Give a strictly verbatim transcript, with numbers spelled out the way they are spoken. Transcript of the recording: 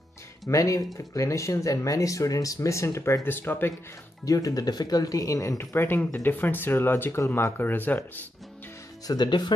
Many clinicians and many students misinterpret this topic due to the difficulty in interpreting the different serological marker results. So the different